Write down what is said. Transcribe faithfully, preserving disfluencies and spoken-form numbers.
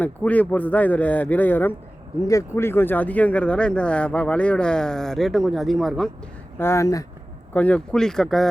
கூலியை பொறுத்து தான் இதோட விலை ஏறும். இங்கே கூலி கொஞ்சம் அதிகங்கிறதால இந்த வ வலையோட ரேட்டும் கொஞ்சம் அதிகமாக இருக்கும். கொஞ்சம் கூலி க க.